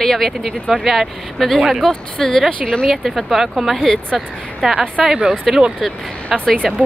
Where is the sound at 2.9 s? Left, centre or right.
Centre.